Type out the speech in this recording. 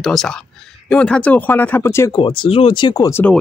多少，因为它这个花呢，它不结果子，如果结果子的，我。